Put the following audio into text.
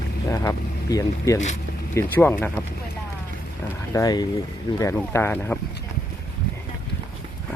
นะครับ เปลี่ยนช่วงนะครับ ได้ดูแลหลวงตานะครับ